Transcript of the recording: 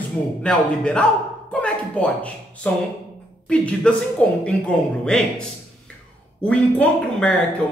Neoliberal? Como é que pode? São pedidas incongruentes. O encontro Merkel.